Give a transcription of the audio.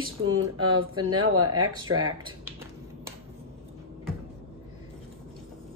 Teaspoon of vanilla extract.